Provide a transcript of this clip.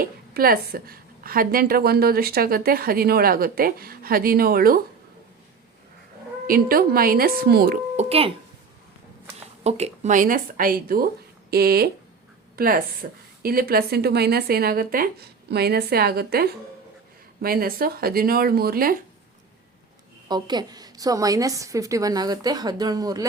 Plus 18ರಾಗ ಒಂದು ಹೋದ್ರೆ ಎಷ್ಟಾಗುತ್ತೆ? 17 ಆಗುತ್ತೆ. 17 into minus 3. Okay, minus 5 A plus, ಇಲ್ಲಿ plus into minus ಏನಾಗುತ್ತೆ? ಮೈನಸ್ಸೇ ಆಗುತ್ತೆ. ಮೈನಸ್ಸು 17 ಮೂರಲೆ, okay, so minus 51 ಆಗುತ್ತೆ. 17 ಮೂರಲೆ.